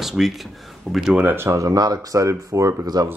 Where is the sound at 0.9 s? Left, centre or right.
Centre.